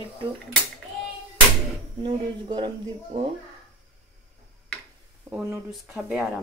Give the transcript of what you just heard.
একটু নুডলস গরম দিব, ও নুডলস খাবে আর।